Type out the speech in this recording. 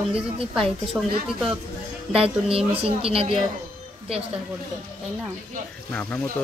সঙ্গে যদি পাই, তো সঙ্গে তো দায়িত্ব নিয়ে মেশিন কিনে দেওয়ার চেষ্টা করবে, তাই না? না, আপনার মতো।